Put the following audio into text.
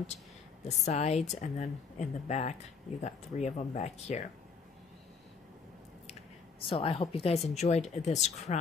The sides, and then in the back, you got three of them back here. So I hope you guys enjoyed this crown.